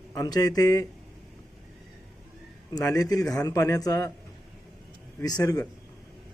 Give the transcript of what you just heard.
आमच्या इथे नाल्यातील घाण पाण्याचा विसर्ग.